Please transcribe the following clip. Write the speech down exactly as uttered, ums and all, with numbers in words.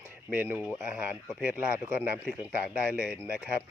เมนูอาหารประเภทลาบแล้วก็น้ำพริกต่างๆ ได้เลยนะครับ